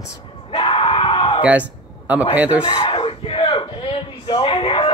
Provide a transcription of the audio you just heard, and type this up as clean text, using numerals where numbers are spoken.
No! Guys, I'm a Panthers. What's the matter with you? Andy, don't.